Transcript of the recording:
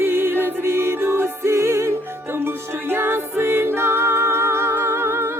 Звідусіль, тому що я сильна.